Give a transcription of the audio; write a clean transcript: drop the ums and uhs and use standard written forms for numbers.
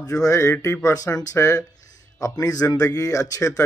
जो है 80% से अपनी ज़िंदगी अच्छे।